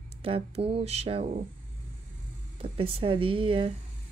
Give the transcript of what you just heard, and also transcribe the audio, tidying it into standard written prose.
Tá? Puxa ou tapeçaria.